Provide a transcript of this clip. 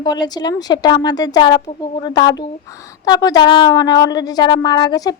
বলেছিলাম সেটা আমাদের যারা পূর্বপুরুষ দাদু, তারপর যারা মানে অলরেডি যারা মারা গেছে।